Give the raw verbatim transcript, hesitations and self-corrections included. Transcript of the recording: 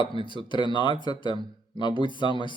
П'ятницю тринадцяте, мабуть, саме.